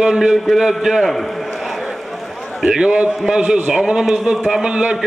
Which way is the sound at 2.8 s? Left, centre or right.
Right.